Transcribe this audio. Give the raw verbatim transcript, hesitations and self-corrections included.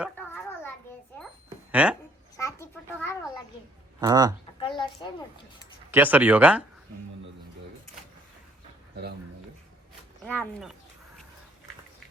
પટ્ટો સારો લાગે છે. હે? સાચી પટ્ટો સારો લાગે. હા. આ કલર છે ને. કેસરીયો કા? રામનો.